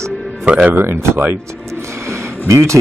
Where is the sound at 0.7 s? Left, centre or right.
Right.